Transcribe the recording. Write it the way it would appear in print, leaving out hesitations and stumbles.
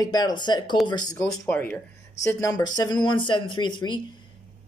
Battle Set Cole vs. Ghost Warrior. Set number 71733.